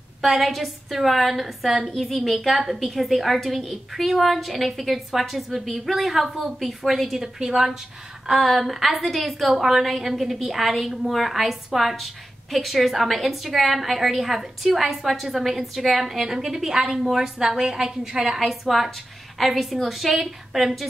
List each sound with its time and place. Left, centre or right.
0.2 s a woman's voice: centre
8.3 s a woman's voice: centre
18.4 s a woman's voice: centre